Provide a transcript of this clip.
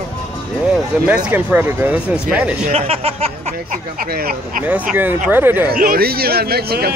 Yes, the Mexican Predator. That's in Spanish. Yeah, Mexican Predator. Mexican Predator. Original Mexican.